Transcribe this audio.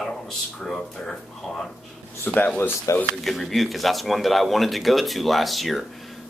I don't want to screw up their haunt. So that was a good review, because that's one that I wanted to go to last year.